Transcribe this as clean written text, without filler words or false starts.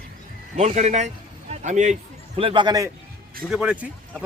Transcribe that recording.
মন কেড়ে নেয়। আমি এই ফুলের বাগানে ঢুকে পড়েছি।